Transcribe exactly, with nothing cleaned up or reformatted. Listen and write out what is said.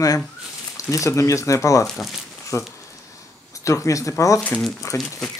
Здесь одноместная палатка. Что с трехместной палаткой ходить как-то.